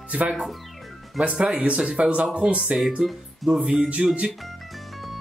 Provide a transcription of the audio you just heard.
Mas para isso a gente vai usar o conceito do vídeo de.